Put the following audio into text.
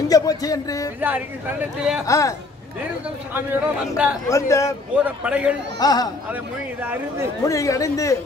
எங்க போச்சு என்று விசாரிக்கும் தருணத்திலே வீரபத்ர சுவாமியோட வந்த பூத படைகள் அதை மொழி இதை அறிந்து மொழி அடைந்து.